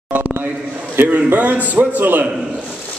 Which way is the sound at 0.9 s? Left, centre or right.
Right.